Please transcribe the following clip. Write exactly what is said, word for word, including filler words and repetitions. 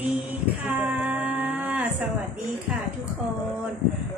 ดีค่ะ สวัสดีค่ะทุกคน